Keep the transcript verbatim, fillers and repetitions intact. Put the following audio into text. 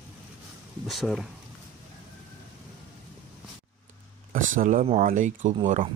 Besar. Assalamualaikum warahmatullahi.